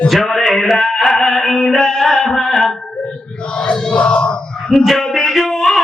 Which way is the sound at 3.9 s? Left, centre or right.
Left.